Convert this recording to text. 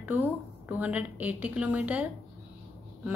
To 280 kilometre.